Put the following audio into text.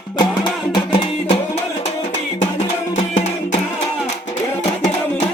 ప్రాణాంతకై దోమలతోటి పదిలము మీరంతా, పదిలము.